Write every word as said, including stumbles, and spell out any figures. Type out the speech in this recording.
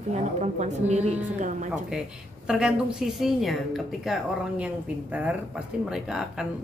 Punya anak perempuan sendiri segala macam. Oke, tergantung sisinya. Ketika orang yang pintar, pasti mereka akan.